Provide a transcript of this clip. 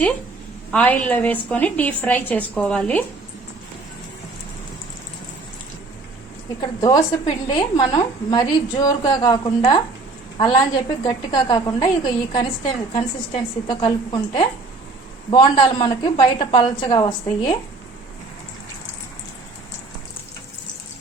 ఆయిల్లో వేసుకొని deep fry చేసుకోవాలి. ఇక్కడ దోశ పిండి మనం మరీ జోరుగా కాకుండా అలా అని చెప్పి గట్టిగా కాకుండా ఇక ఈ కన్సిస్టెన్సీతో కలుపుకుంటే బోండాలు మనకి బయట పలచగా వస్తాయి.